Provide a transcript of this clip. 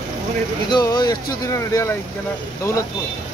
ಇದು ಎಷ್ಟು ದಿನ ನಡೆಯಲ್ಲ ಹಿಂಗೆಲ್ಲ ದೌಲತ್ಗಳು.